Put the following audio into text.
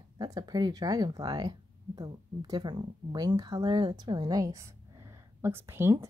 That's a pretty dragonfly with a different wing color. That's really nice. Looks painted.